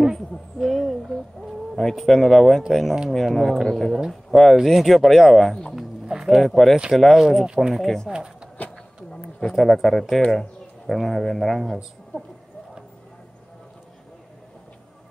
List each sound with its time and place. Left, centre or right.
0.6 s owl: centre
1.8 s speech: centre
5.8 s music: centre
6.4 s speech: centre
7.2 s speech: centre
7.7 s speech: centre
8.1 s speech: centre
9.4 s speech: centre